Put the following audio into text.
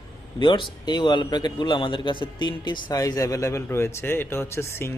Viewers, এই ওয়াল ব্র্যাকেটগুলো আমাদের কাছে তিনটি সাইজ অ্যাভেলেবেল রয়েছে। এটা হচ্ছে।